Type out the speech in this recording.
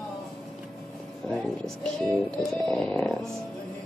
I'm just cute as ass.